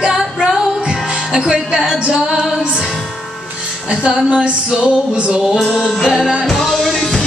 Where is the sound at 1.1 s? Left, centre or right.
Centre.